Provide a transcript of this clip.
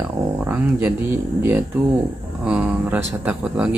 Orang, jadi dia tuh ngerasa takut lagi.